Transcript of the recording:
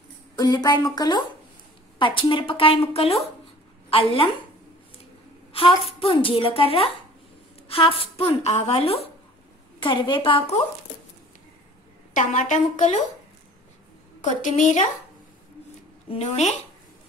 ఉల్లిపాయ ముక్కలు, పచ్చిమిరపకాయ ముక్కలు, అల్లం, హాఫ్ స్పూన్ జీలకర్ర, హాఫ్ స్పూన్ ఆవాలు, కరివేపాకు, టమాటా ముక్కలు, కొత్తిమీర, నూనె.